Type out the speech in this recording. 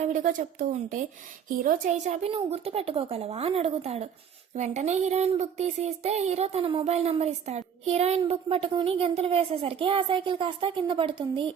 విడిగా చెప్తూ ఉంటే హీరో చేయి చాపి నువ్వు గుర్తు పెట్టుకోగలవా అని అడుగుతాడు. వెంటనే హీరోయిన్ బుక్ తీసి ఇస్తే హీరో తన మొబైల్ నంబర్ ఇస్తాడు. హీరోయిన్ బుక్ పట్టుకుని గెంతులు వేసేసరికి ఆ సైకిల్ కాస్త కింద పడుతుంది.